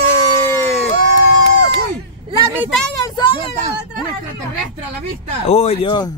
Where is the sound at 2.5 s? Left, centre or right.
Centre.